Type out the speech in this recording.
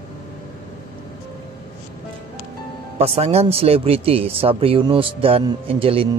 Pasangan selebriti Sabri Yunus dan Angeline